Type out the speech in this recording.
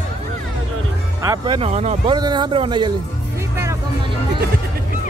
Ah, pues no, ¿vos no tenés hambre, Nayeli? Sí, pero como ni modo.